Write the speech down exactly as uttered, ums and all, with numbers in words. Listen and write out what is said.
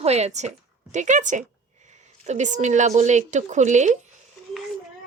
হয়েছে, ঠিক আছে? তো বিসমিল্লাহ বলে একটু খুলি।